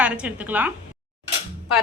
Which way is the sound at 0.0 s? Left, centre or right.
Centre.